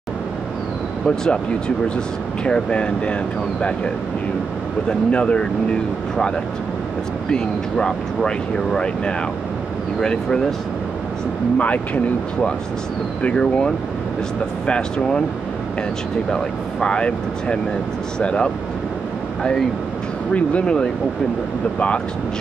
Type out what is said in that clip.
What's up, YouTubers? This is Caravan Dan coming back at you with another new product that's being dropped right here, right now. You ready for this? This is MyCanoe Plus. This is the bigger one. This is the faster one, and it should take about like 5 to 10 minutes to set up. I preliminarily opened the box.